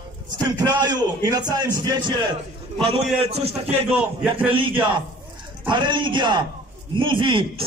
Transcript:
W tym kraju i na całym świecie panuje coś takiego jak religia. Ta religia mówi,